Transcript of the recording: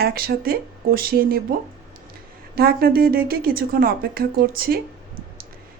একসাথে কষিয়ে নেব। ঢাকনা দিয়ে ডেকে কিছুক্ষণ অপেক্ষা করছি।